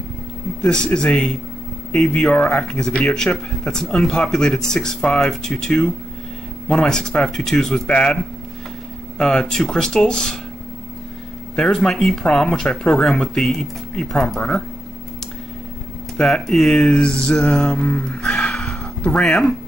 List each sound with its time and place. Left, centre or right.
0.6 s speech: centre
6.7 s speech: centre
9.2 s speech: centre
11.5 s speech: centre
16.2 s a sound: centre